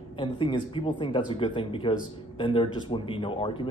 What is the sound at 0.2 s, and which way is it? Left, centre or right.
A man's voice, centre.